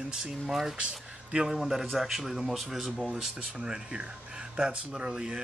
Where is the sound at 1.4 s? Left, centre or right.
Centre.